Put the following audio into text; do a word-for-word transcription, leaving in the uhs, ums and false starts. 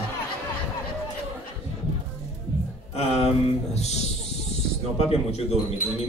Um, no papia muchu duru, mi.